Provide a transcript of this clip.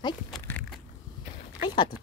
はい。はい、ハート。